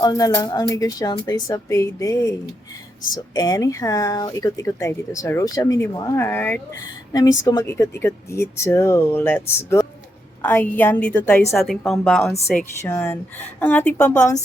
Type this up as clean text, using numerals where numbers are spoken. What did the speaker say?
All na lang ang negosyante sa payday. So anyhow, ikot-ikot tayo dito sa Rosia Mini Mart. Namiss ko mag-ikot-ikot dito. Let's go! Ayan, dito tayo sa ating pangbaon section. Ang ating pangbaon